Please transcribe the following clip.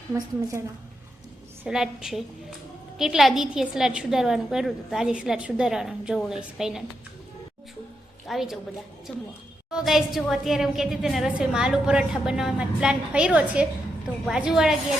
મસ્ત મજાનો સલાડ છે. કેટલા દીથી સલાડ સુધારવાનું કર્યું હતું, તો આજે સલાડ સુધારવાનું. જોવો ગાઈસ, ફાઇનલ છું. તો આવી જાઓ બધા જમવા. તો ગાઈસ, જો અત્યારે હું કહેતી હતી ને, રસોઈમાં આલુ પરોઠા બનાવવામાં પ્લાન ફર્યો છે, તો બાજુવાળા ગયા.